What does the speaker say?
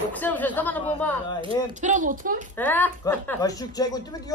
Çok güzel olmuş zaman bu ama. Kral otur. He? Kaşık çek otur mu diyor.